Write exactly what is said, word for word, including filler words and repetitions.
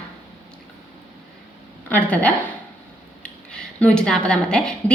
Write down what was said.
അടുത്തത് നൂറ്റി നാൽപ്പതാമത്തെ.